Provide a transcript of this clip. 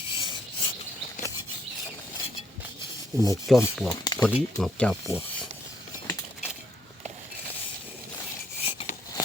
หมองจอมปลวกพอดี หม่องจอมปลวก